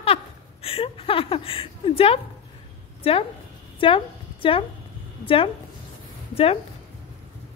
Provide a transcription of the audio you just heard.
Jump, jump, jump, jump, jump, jump.